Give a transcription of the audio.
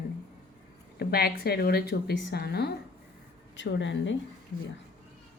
Back side కూడా చూపిస్తాను చూడండి. ఇదిగో.